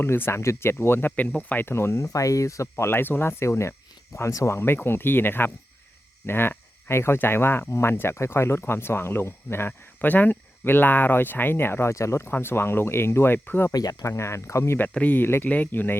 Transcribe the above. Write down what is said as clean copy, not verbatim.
หรือ 3.7 โวลต์ถ้าเป็นพวกไฟถนนไฟสปอตไลท์โซลาร์เซลล์เนี่ยความสว่างไม่คงที่นะครับ นะฮะให้เข้าใจว่ามันจะค่อยๆ ลดความสว่างลงนะฮะเพราะฉะนั้นเวลาเราใช้เนี่ยเราจะลดความสว่างลงเองด้วยเพื่อประหยัดพลังงานเขามีแบตเตอรี่เล็กๆ อยู่ใน